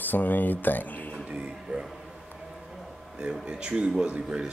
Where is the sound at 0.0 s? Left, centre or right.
Left.